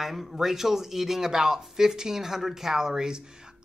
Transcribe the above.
Rachel's eating about 1,500 calories.